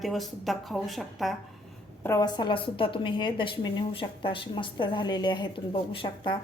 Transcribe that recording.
दिवससुद्धा खाऊ शकता. प्रवासालासुद्धा तुम्ही हे दशमी नेऊ शकता. असे मस्त झालेले आहे, तुम्ही बघू शकता.